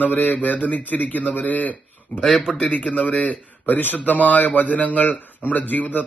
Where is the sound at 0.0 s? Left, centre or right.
Left.